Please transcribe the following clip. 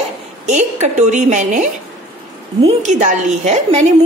एक कटोरी मैंने मूंग की दाल ली है। मैंने।